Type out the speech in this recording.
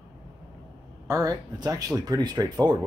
All right, it's actually pretty straightforward.